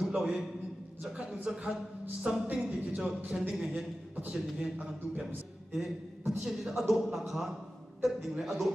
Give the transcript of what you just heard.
Duh lo i zarhkhat hnu zarhkhat something ti khi cu thlen ding hin Pathian nih hin a kan duh piak mi i Pathian nih a dawtnak kha tep ding le a dawt.